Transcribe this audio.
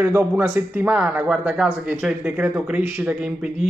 Dopo una settimana, guarda caso che c'è il decreto crescita che impedisce.